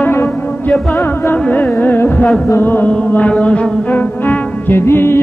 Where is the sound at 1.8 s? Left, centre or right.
Left.